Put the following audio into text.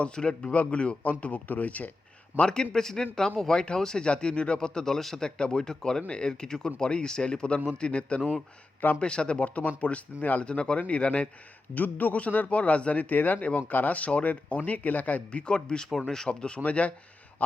Consulate বিভাগগুলিও অন্তর্ভুক্ত রয়েছে। মার্কিন president Trump white হাউসে জাতীয় নিরাপত্তা দলের সাথে একটা বৈঠক করেন। এর কিছুক্ষণ পরেই ইসরায়েলি প্রধানমন্ত্রী নেতানিয়াহু ট্রাম্পের সাথে বর্তমান পরিস্থিতি নিয়ে আলোচনা করেন। ইরানের যুদ্ধ ঘোষণার পর রাজধানী তেহরান এবং কারাজ শহরের অনেক এলাকায় বিকট বিস্ফোরণের শব্দ শোনা যায়।